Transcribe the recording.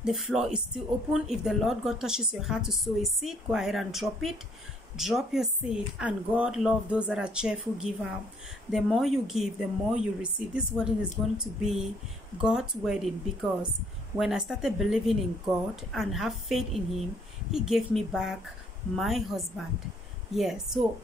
The floor is still open. If the Lord God touches your heart to sow a seed, go ahead and drop it. Drop your seed, and God loves those that are cheerful giver. The more you give, the more you receive. This wedding is going to be God's wedding, because when I started believing in God and have faith in Him, He gave me back my husband. Yes, so.